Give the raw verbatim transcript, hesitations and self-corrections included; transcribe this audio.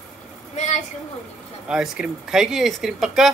मैं आइसक्रीम खाऊंगी। आइसक्रीम खाएगी? आइसक्रीम पक्का?